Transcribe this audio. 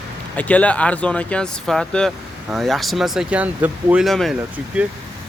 Akalar, arzon ekan, sifati yaxshi emas ekan deb o'ylamanglar, chunki.